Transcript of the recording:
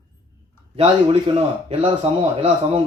ஜாதி ஒழிக்கணும், எல்லாரும் சமம், எல்லாரும் சமம்.